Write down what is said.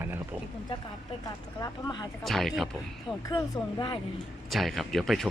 นะครับผม ผมจะกลับไปกราบสักการะพระมหาจักรพรรดิ ใช่ครับผม ถอดเครื่องทรงได้เลย ใช่ครับ เดี๋ยวไปชม